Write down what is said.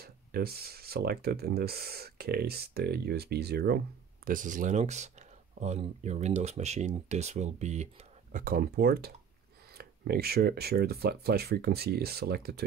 is selected, in this case the USB 0. This is Linux. On your Windows machine, this will be a COM port. Make sure the flash frequency is selected to